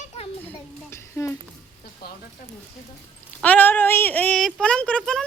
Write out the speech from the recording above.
হুম। আর ওই প্রণাম করো, প্রণাম।